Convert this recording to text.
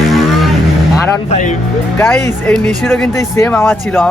R15। Guys, এই নিশুরও কিন্তু এই সেম আওয়াজ ছিল।